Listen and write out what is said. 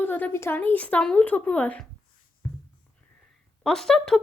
Burada da bir tane İstanbul topu var. Aslında top.